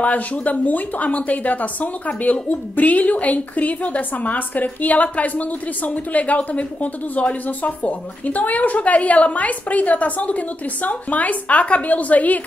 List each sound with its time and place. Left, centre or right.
0.0 s a woman's voice: left